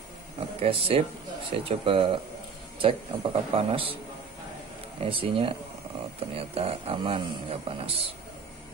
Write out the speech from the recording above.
Oke, sip. Saya coba cek apakah panas IC-nya. Oh, ternyata aman, nggak panas.